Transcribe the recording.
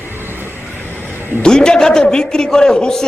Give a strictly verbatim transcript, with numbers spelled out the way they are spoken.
দুই টাকাতে বিক্রি করে হুঁশে।